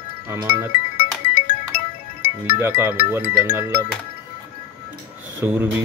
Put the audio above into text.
अमानत, मीरा का भुवन जंगल लब, सूरवीर।